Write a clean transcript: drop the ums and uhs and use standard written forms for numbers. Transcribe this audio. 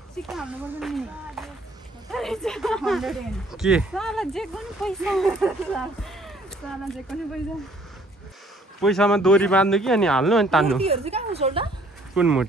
सिक्का हाल्नुपर्छ नि। के? साला जे पनि पैसा। साला जे पनि पैसा। पैसामा डोरी बाँध्नु कि अनि हाल्नु अनि तान्नु? मूर्तिहरू चाहिँ कहाँ छ सोल्टा? कुन मूर्ति?